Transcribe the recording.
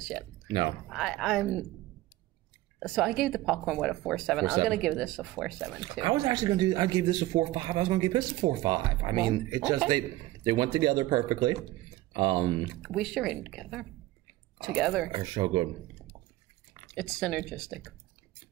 Yet. No. So I gave the popcorn, what, a 4.7. I'm going to give this a 4.7 too. I was actually going to do. I gave this a 4.5. I was going to give this a 4.5. I mean, it just they went together perfectly. We should rate them together. Together. They're so good. It's synergistic.